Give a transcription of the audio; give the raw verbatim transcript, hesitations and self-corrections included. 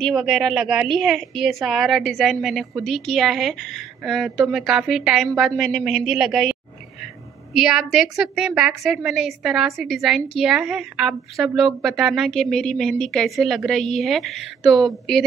वगैरह लगा ली है। ये सारा डिज़ाइन मैंने खुद ही किया है, तो मैं काफ़ी टाइम बाद मैंने मेहंदी लगाई। ये आप देख सकते हैं बैक साइड मैंने इस तरह से डिज़ाइन किया है। आप सब लोग बताना कि मेरी मेहंदी कैसे लग रही है। तो ये।